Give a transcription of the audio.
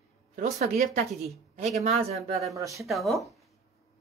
في الوصفة الجديدة بتاعتي دي. اهي يا جماعة زي ما بدل ما رشيتها اهو.